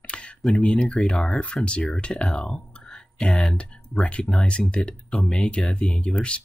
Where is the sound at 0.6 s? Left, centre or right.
Centre.